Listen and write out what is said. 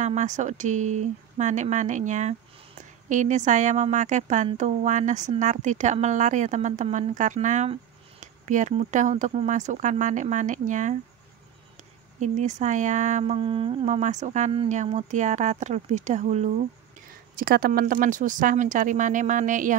Masuk di manik-maniknya. Ini saya memakai bantuan senar tidak melar ya teman-teman, karena biar mudah untuk memasukkan manik-maniknya. Ini saya memasukkan yang mutiara terlebih dahulu. Jika teman-teman susah mencari manik-manik yang